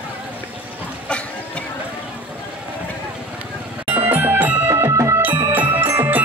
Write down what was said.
(no speech)